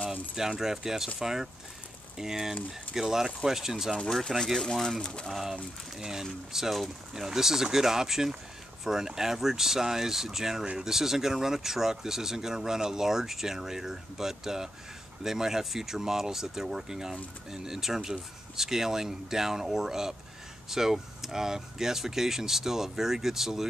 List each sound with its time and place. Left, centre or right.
0.0 s keys jangling: right
0.4 s speech: centre
4.6 s speech: centre
4.8 s speech: left
5.3 s speech: centre